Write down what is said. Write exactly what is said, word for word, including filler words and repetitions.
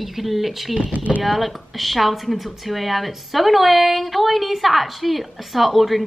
You can literally hear like shouting until two A M It's so annoying. Oh, I need to actually start ordering